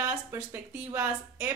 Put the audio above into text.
Perspectivas.